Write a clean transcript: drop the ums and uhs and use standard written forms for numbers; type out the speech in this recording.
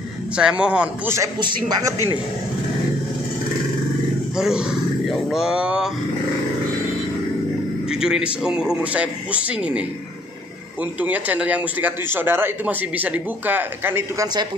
Saya mohon, saya pusing banget ini. Aduh, ya Allah. Jujur ini seumur-umur saya pusing ini. Untungnya channel yang Mustika 7 Saudara itu masih bisa dibuka. Kan itu kan saya punya.